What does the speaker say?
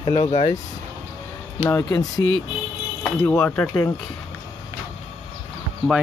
Hello guys, now you can see the water tank.